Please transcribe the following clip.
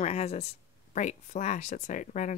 It has this bright flash that's right on.